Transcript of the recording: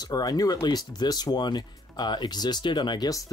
Or I knew at least this one existed, and I guess